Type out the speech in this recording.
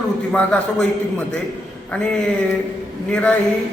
होती, माझं असं वैयक्तिक मत आहे. आणि नीरा ही.